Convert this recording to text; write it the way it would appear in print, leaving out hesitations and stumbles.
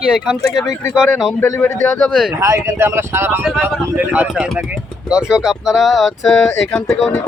কি এখান থেকে বিক্রি করেন? হোম ডেলিভারি দেওয়া যাবে? হ্যাঁ, এখান থেকে আমরা সারা বাংলাদেশ হোম ডেলিভারি দিয়ে থাকি। দর্শক, আপনারা হচ্ছে এখান থেকেও নিতে।